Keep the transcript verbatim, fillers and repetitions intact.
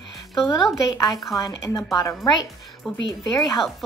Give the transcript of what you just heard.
The little date icon in the bottom right will be very helpful.